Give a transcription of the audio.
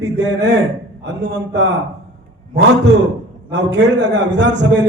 ಇದ್ದೇನೆ ಅನ್ನುವಂತ ಮಾತು ನಾವು ಕೇಳಿದಾಗ ವಿಧಾನಸಭೆಯಲ್ಲಿ.